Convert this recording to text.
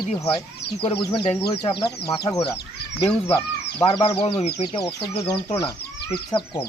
যদি হয় কি করে বুঝবেন ডেঙ্গু হয়েছে আপনার? মাথা ঘোরা, বেহুশ ভাব, বারবার বমি, পেটে অসহ্য যন্ত্রণা, পেচ্ছাপ কম।